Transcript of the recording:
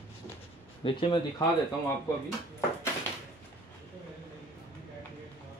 देखिए मैं दिखा देता हूँ आपको अभी।